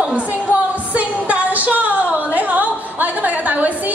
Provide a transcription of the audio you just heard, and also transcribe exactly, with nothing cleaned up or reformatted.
紅星光聖誕 show。你好，我係今日嘅大會司。